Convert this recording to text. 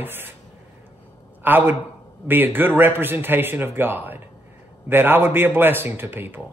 I would be a good representation of God, that I would be a blessing to people.